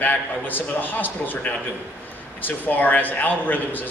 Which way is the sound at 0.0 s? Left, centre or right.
Left.